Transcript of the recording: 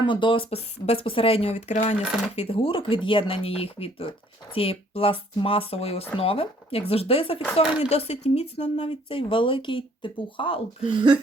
До безпосереднього відкривання самих фігурок, від'єднання їх від цієї пластмасової основи. Як завжди, зафіксовані досить міцно навіть цей великий типу Халк.